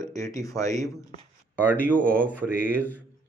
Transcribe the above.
85. Audio of phrase.